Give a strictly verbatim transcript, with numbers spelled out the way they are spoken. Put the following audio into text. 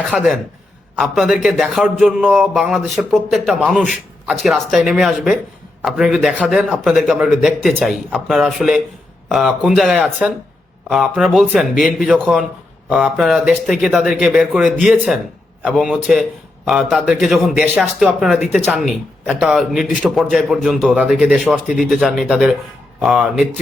দেখা দেন। আপনাদেরকে দেখার জন্য বাংলাদেশের প্রত্যেকটা মানুষ আজকে রাস্তায় নেমে আসবে। আপনারা একটু দেখা দেন, আপনাদেরকে আমরা একটু দেখতে চাই আপনারা আসলে কোন জায়গায় আছেন। আপনারা বলছেন বিএনপি যখন আপনারা দেশ থেকে তাদেরকে বের করে দিয়েছেন এবং হচ্ছে তাদেরকে যখন দেশে আসতেও আপনারা দিতে চাননি, একটা নির্দিষ্ট পর্যায় পর্যন্ত তাদেরকে দেশেও আসতে দিতে চাননি, তাদের নেতৃত্ব।